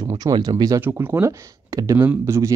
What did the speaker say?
ኦቹ ማለት ነው። Base ኣቸው እኩል ከሆነ ቅድምም ብዙ ጊዜ።